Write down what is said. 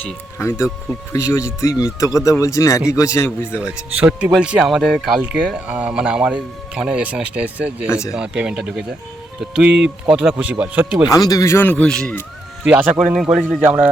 আমি তো খুব খুশি হয়েছি। তুই মিথ্যে কথা বলছিস না একই করছিস আমি বুঝতে পারছি। সত্যি বলছি, আমাদের কালকে মানে আমার ফোনে SMSটা এসেছে যে তোমার পেমেন্টটা ঢুকেছে। তো তুই কতটা খুশি বল, সত্যি বলছি। আমি তো ভীষণ খুশি। তুই আশা করে নিয়ে করেছিলি যে আমরা